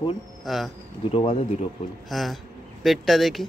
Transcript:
ফুল, হ্যাঁ, দুটো বাদে দুটো ফুল। হ্যাঁ, পেটটা দেখি।